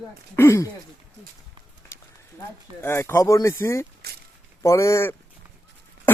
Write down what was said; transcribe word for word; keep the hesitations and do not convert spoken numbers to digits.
খবর নিছি পরে।